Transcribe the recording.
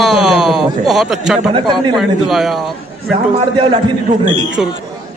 बहुत अच्छा टप्पा पॉइंट दिलाया। मार दिया, लाठी नहीं टूट रही।